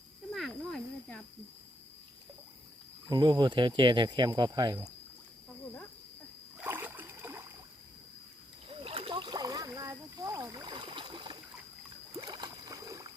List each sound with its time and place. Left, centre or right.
0.3 s snake: centre
3.1 s speech: centre
6.6 s rowboat: centre
8.7 s rowboat: right